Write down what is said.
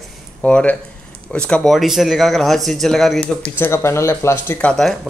और उसका बॉडी से लेकर हर चीज़ से लेकर ये जो पीछे का पैनल है प्लास्टिक का आता है।